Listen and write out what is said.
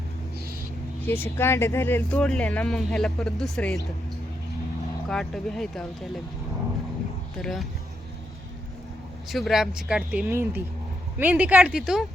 हे असे कांडे झालेले तोडले ना, मग ह्याला परत दुसरं येतं. काट बी आहेत अहो त्याला बी. तर शुभ्रा आमची काढते मेहंदी. मेहंदी काढते तू.